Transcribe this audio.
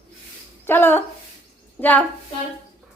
চলো যাও। চল।